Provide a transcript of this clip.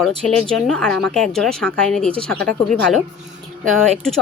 ছেলের জন্য আর আমাকে একজোড়া শাঁখা এনে দিয়েছে। শাঁখাটা খুবই ভালো, একটু।